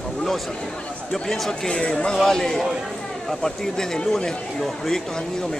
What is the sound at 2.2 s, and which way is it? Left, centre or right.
Speech, centre.